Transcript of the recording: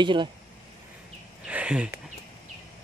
Chứ.